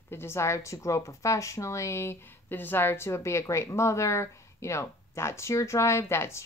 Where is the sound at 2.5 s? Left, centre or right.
Left.